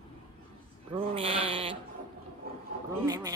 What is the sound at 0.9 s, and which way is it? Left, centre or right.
Sheep, right.